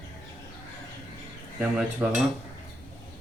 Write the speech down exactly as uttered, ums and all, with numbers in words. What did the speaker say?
Camera வச்சு பார்க்கலாம்.